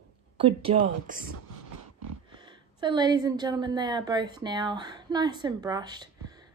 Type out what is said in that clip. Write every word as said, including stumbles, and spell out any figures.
Good dogs. So ladies and gentlemen, they are both now nice and brushed.